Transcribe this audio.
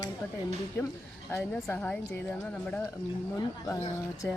ബഹുമാനപ്പെട്ട MPക്കും അതിന് സഹായം ചെയ്തു തന്ന നമ്മുടെ മുൻ.